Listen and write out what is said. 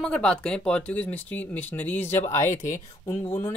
हम अगर बात करें पोर्तुगीज मिशनरीज जब आए थे उन्होंने।